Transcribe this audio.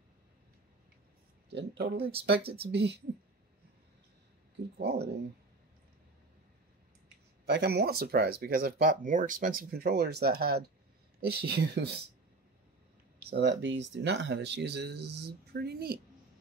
Didn't totally expect it to be good quality. In fact, I'm a lot surprised because I've bought more expensive controllers that had issues. So that these do not have issues is pretty neat.